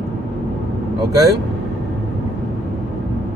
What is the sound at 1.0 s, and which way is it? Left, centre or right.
Speech, centre.